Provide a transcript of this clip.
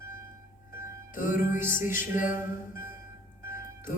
Торуй свій шлях.